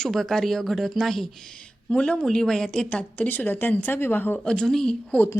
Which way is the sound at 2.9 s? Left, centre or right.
Left.